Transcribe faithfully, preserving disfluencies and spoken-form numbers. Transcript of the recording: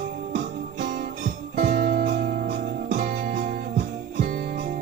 (no speech)